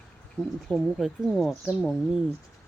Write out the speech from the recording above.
ผมข้อยคืองอกแต่หม่องนี้